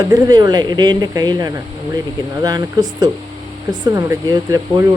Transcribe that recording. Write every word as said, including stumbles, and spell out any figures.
ഭദ്രതയുള്ള ഇടയന്റെ കയ്യിലാണ് നമ്മളിരിക്കുന്നത്. അതാണ് ക്രിസ്തു. ക്രിസ്തു നമ്മുടെ ജീവിതത്തിൽ എപ്പോഴും.